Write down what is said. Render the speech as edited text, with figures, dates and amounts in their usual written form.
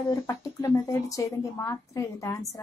ഒരു particular method ചെയ്തെങ്കിൽ മാത്രമേ ഇതിന്റെ ആൻസർ.